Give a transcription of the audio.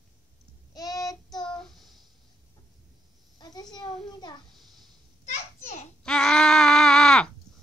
私は鬼だ。タッチ。ああ。